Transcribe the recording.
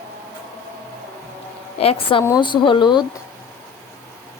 1 চামচ হলুদ।